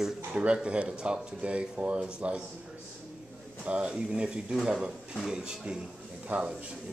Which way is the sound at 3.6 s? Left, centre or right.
Centre.